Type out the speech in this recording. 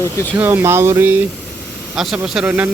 কিছু মাওরি, আশেপাশের অন্যান্য।